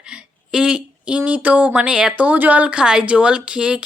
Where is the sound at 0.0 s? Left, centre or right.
Centre.